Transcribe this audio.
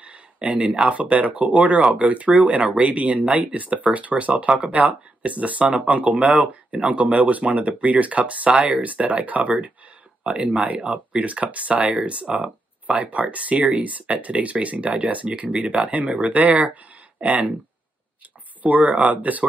And in alphabetical order, I'll go through, and Arabian Knight is the first horse I'll talk about. This is the son of Uncle Mo, and Uncle Mo was one of the Breeders' Cup sires that I covered in my Breeders' Cup Sires five-part series at Today's Racing Digest, and you can read about him over there. And for this horse,